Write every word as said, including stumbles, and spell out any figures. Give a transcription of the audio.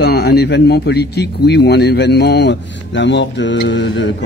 Un, un événement politique, oui, ou un événement, la mort de, de